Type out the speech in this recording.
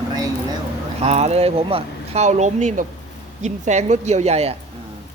แรงอยู่แล้ว ผ่าเลยผมอ่ะข้าวล้มนี่แบบกินแซงรถเกี่ยวใหญ่อ่ะ อ่า